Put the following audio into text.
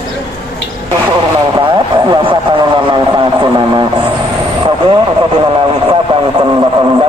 Seueur manfaat biasa kanggo manfaatkeunana. Oke, eta dina nalika panginten Bapak.